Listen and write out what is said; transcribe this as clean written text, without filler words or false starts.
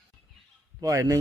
100